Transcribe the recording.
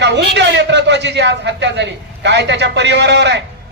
उमद्या नेतृत्वाची जी आज हत्या झाली, काय त्याच्या परिवारावर आहे.